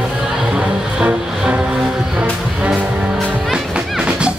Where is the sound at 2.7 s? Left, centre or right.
Centre.